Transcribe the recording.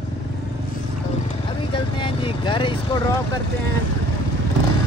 तो अभी चलते हैं जी घर, इसको ड्रॉप करते हैं।